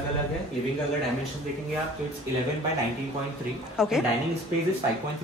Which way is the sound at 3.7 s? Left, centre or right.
Centre.